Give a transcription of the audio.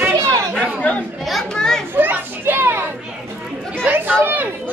Christian! Christian!